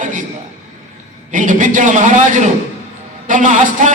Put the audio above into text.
ಹಿಂಗ ಬಿಜ್ಜಳ ಮಹಾರಾಜರು ತಮ್ಮ ಆಸ್ಥಾನ.